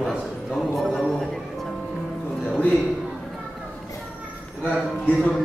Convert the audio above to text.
좋았어요. 너무 너무 좋네요. 우리가 계속.